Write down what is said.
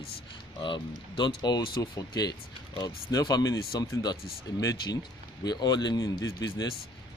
Don't also forget, snail farming is something that is emerging. We're all learning in this business.